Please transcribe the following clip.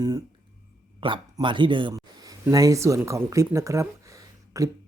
กลับมาที่เดิม ในส่วนของคลิปนะครับ คลิป